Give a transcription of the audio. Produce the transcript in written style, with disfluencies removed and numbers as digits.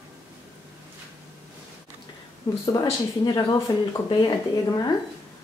بصوا بقى، شايفين الرغوه في الكوباية قد إيه يا جماعة؟